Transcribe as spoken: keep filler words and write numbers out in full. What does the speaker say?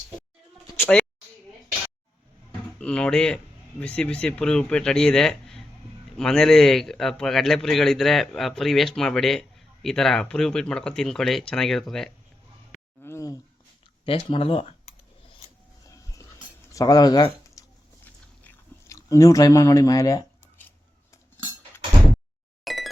ನೋಡಿ, ಬಿಸಿ ಬಿಸಿ ಪುರಿ ಉಪ್ಪಿಟ್ಟು ರೆಡಿ ಇದೆ. ಮನೇಲಿ ಕಡಲೆ ಪುರಿಗಳಿದ್ದರೆ ಆ ಪುರಿ ವೇಸ್ಟ್ ಮಾಡಬೇಡಿ. ಈ ಥರ ಪುರಿ ಉಪ್ಪಿಟ್ಟು ಮಾಡ್ಕೊಂಡು ತಿನ್ಕೊಳ್ಳಿ, ಚೆನ್ನಾಗಿರ್ತದೆ. ಟೇಸ್ಟ್ ಮಾಡಲು ಸಖತ್ತಾಗಿದೆ. ನೀವು ಟ್ರೈ ಮಾಡಿ ನೋಡಿ ಮನೇಲಿ.